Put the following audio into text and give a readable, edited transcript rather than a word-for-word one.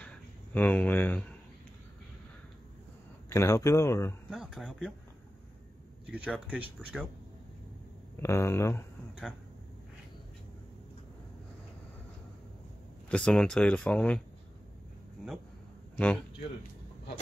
Oh man. Can I help you though, or? No, can I help you? Did you get your application for scope? No. Okay. Did someone tell you to follow me? Nope. No. Do you have a hot